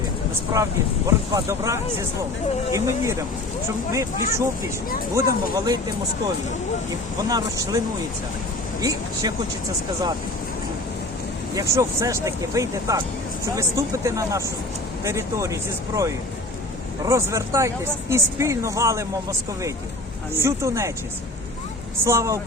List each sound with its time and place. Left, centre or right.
0.5 s speech: centre
7.3 s speech: centre
8.8 s speech: centre
11.5 s speech: centre
17.1 s speech: centre
20.3 s speech: centre
22.0 s speech: centre